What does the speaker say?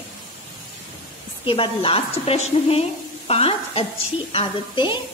इसके बाद लास्ट प्रश्न है, 5 अच्छी आदतें।